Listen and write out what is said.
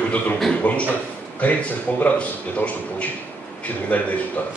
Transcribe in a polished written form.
Какую-то другую. Вам нужна коррекция в полградуса для того, чтобы получить феноменальный результат.